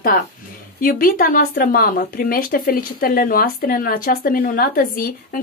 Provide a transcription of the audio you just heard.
Ta. Iubita noastră mamă, primește felicitările noastre în această minunată zi în